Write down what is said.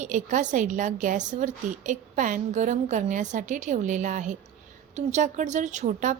एका साईडला गॅसवरती एक पॅन गरम करण्यासाठी ठेवलेला आहे. तुमच्याकडे जर छोटा